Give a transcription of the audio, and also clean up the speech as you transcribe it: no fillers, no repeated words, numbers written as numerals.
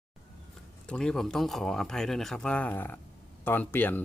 ตรงนี้ผมต้องขออภัยด้วยนะครับว่าตอนเปลี่ยน